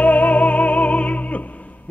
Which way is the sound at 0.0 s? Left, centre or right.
Left.